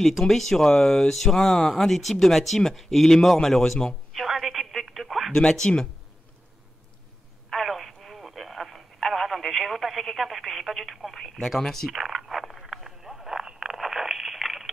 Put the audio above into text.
Il est tombé sur un des types de ma team et il est mort malheureusement. Sur un des types de quoi? De ma team. Alors, attendez, je vais vous passer quelqu'un parce que j'ai pas du tout compris. D'accord, merci.